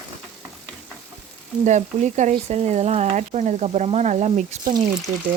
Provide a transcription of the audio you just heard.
இந்த புளிக்கரைசல் இதெல்லாம் ஆட் பண்ணதுக்கப்புறமா நல்லா மிக்ஸ் பண்ணி விட்டுட்டு.